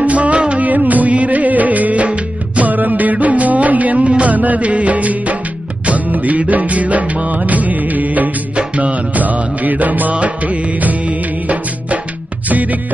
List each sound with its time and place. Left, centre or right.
0.0 s music: right
0.7 s music: right